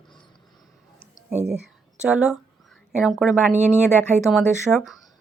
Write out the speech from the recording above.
এই যে চলো এরকম করে বানিয়ে নিয়ে দেখাই তোমাদের সব।